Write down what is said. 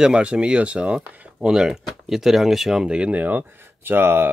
말씀에 이어서 오늘 이틀에 한 개씩 하면 되겠네요. 자,